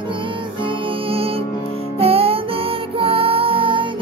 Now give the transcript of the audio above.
And then cry.